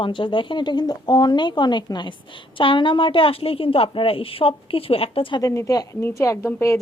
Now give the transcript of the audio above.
দেখেন এটা কিন্তু অনেক অনেক নাইস। চায়না মার্টে আসলেই কিন্তু আপনারা এই সব কিছু একটা ছাদের নিচে একদম পেয়ে।